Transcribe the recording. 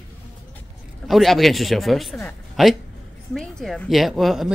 Hold it up against yourself first. Isn't it? Hey? It's medium. Yeah, well, a